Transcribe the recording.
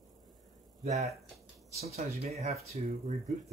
that sometimes you may have to reboot